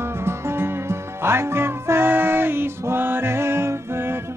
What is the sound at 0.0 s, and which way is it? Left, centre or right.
Music, right.